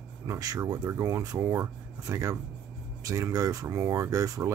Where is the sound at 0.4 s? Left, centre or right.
Right.